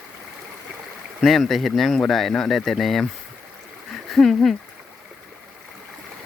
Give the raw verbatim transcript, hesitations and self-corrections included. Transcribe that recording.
แนมแต่เห็ดหยังบ่ได้เนาะได้แต่แนม